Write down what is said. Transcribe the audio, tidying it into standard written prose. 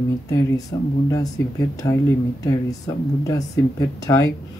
Mi tai ri sap Buddha sim phet Thai le mi tai ri sap Buddha sim phet Thai.